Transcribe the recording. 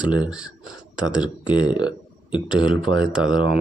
তাদেরকে একটু হেল্প হয়, তাদেরও।